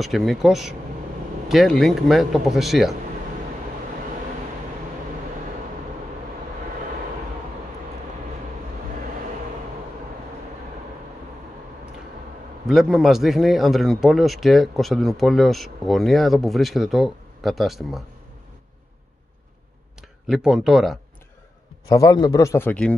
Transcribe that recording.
Και μήκος και link με τοποθεσία. Βλέπουμε μας δείχνει Ανδριανουπόλεως και Κωνσταντινούπολεως γωνία, εδώ που βρίσκεται το κατάστημα. Λοιπόν, τώρα θα βάλουμε μπρος το αυτοκίνητο.